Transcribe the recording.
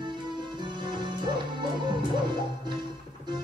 (no speech)